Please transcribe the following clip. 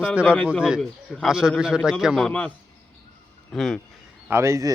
বুঝতে পারবো যে আসল বিষয়টা কেমন। আর এই যে।